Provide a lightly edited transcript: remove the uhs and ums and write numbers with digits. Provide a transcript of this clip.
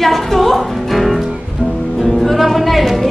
Iar tu rămâneai lângă.